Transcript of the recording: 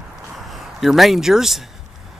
Your mangers.